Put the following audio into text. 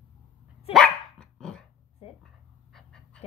Sit. Sit.